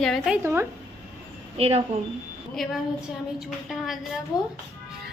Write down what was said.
যাবে তাই তোমার এরকম। এবার হচ্ছে আমি চুলটা আঁচড়াবো।